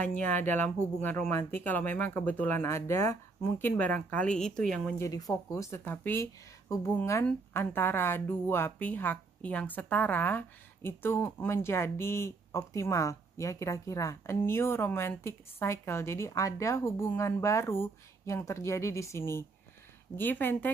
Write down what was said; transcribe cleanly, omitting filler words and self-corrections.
Hanya dalam hubungan romantis, kalau memang kebetulan ada, mungkin barangkali itu yang menjadi fokus, tetapi hubungan antara dua pihak yang setara itu menjadi optimal ya kira-kira. A new romantic cycle. Jadi ada hubungan baru yang terjadi di sini. Give and take.